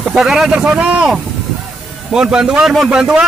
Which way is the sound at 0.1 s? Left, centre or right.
Centre.